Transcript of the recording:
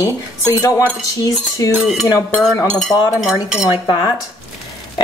So you don't want the cheese to, burn on the bottom or anything like that.